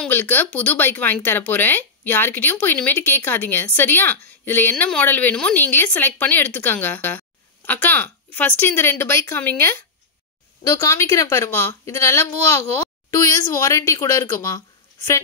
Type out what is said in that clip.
உங்களுக்கு புது பைக் வாங்கி தர போறேன். யார்கிட்டயும் போய் இனிமேட்டு கேட்காதீங்க, சரியா? இதுல என்ன மாடல் வேணுமோ நீங்களே செலக்ட் பண்ணி எடுத்துக்கோங்க. அக்கா, ஃபர்ஸ்ட் இந்த ரெண்டு பைக் காமிங்க. இதோ காமிக்கிறேன் பாருமா. இது நல்லா மூவ் ஆகும். 2 இயர்ஸ் வாரண்டி கூட இருக்குமா. ஃப்ரண்ட்.